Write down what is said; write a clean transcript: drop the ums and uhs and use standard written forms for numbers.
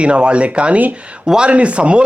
వాళ్లే కానీ వారిని సమూల.